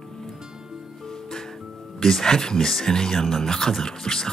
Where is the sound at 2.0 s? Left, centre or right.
Centre.